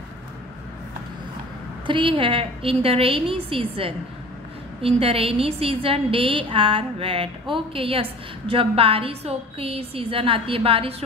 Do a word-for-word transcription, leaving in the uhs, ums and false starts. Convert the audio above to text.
Three है, in the rainy season in the rainy season they are wet. Okay, yes, जब बारिशों की season आती है, बारिश।